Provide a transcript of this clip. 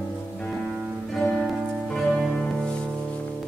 (no speech)